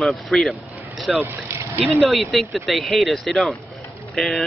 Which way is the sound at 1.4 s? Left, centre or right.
Right.